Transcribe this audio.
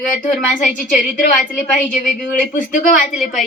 थोर माणसांचे चरित्र वाचले पाहिजे, वेगवेगळे पुस्तकं वाचले पाहिजे.